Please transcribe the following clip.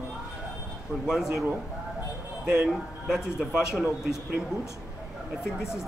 0.10. Then that is the version of the Spring Boot. I think this is